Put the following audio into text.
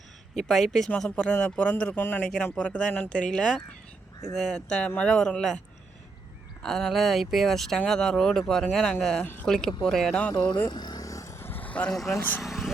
இப்போ ஐப்பசி மாதம் பிறந்திருக்கும்னு நினைக்கிறேன். பிறக்குதா என்னென்னு தெரியல. இது மழை வரும்ல, அதனால் இப்போயே வரைச்சிட்டாங்க. அதான் ரோடு பாருங்கள், நாங்கள் குளிக்க போகிற இடம் ரோடு பாருங்கள் ஃப்ரெண்ட்ஸ்.